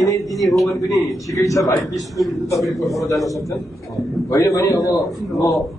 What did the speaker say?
दिने हो भने पनि ठिकै छ भाइ, पिसफुल उतापट्टि कोठामा जान सक्छन्, होइन भने अब म।